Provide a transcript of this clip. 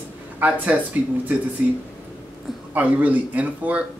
I test people to see, are you really in for it?